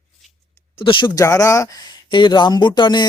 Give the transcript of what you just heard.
তো দর্শক, যারা এই রামবুটানের